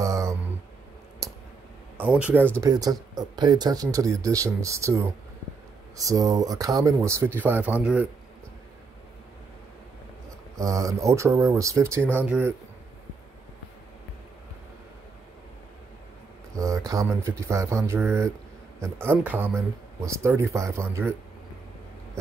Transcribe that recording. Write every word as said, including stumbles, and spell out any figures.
Um, I want you guys to pay, atten- pay attention to the additions too. So a common was fifty-five hundred. Uh, an ultra rare was fifteen hundred. Uh, common fifty-five hundred. An uncommon was thirty-five hundred.